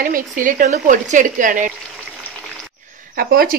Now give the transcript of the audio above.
മിക്സിയിലിട്ടൊന്ന് പൊടിച്ചെടുക്കുകയാണ്. അപ്പോൾ